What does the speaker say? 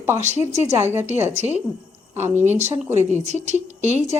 পাশের যে জায়গাটি আছে আমি মেনশন করে দিয়েছি, ঠিক এই।